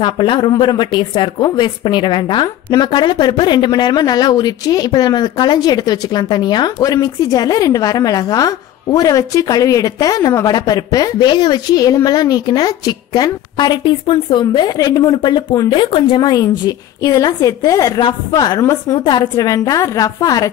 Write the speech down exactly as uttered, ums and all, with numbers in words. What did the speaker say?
சாப்பிடலாம். ரொம்ப ரொம்ப டேஸ்டா இருக்கும், வேஸ்ட் பண்ணிட வேண்டாம். நம்ம கடலை பருப்பு ரெண்டு மணி நேரமா நல்லா ஊறிடுச்சு. இப்போ நம்ம களைஞ்சி எடுத்து வச்சுக்கலாம் தனியா. ஒரு மிக்சி ஜார்ல ரெண்டு வரமிளகா, ஊற வச்சு கழுவி எடுத்த நம்ம வடைப்பருப்பு, வேக வச்சு எலும்பெல்லாம் நீக்கின சிக்கன், அரை டீஸ்பூன் சோம்பு, ரெண்டு மூணு பல்லு பூண்டு, கொஞ்சமா இஞ்சி, இதெல்லாம் சேர்த்து ரஃபா, ரொம்ப ஸ்மூத்தா அரைச்சிட வேண்டாம், ரஃபா அரைச்சி.